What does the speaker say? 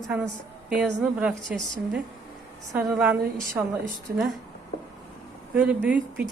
Yumurtanın beyazını bırakacağız şimdi. Sarılanı inşallah üstüne. Böyle büyük bir